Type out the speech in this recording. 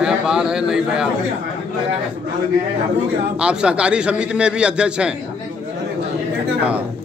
नया बार है, नई बयार है। आप सहकारी समिति में भी अध्यक्ष हैं। हाँ।